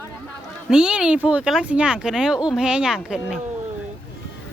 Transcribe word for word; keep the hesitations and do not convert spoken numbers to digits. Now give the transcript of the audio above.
นี่นี่พูดกำลังสิย่างขึ้นให้อุ้มแฮย่างขึ้นนี่